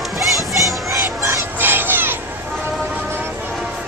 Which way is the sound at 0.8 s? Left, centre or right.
Right.